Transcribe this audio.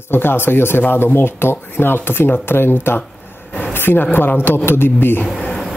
Questo caso io se vado molto in alto fino a 30, fino a 48 dB.